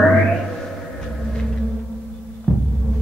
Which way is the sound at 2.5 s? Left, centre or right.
Centre.